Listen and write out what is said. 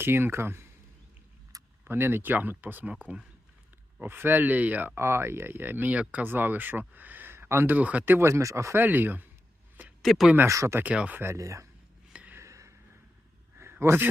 Кінка. Вони не тягнуть по смаку. Офелія, ай-яй-яй. Мені як казали, що Андрюха, ти візьмеш Офелію, ти поймеш, що таке Офелія. От.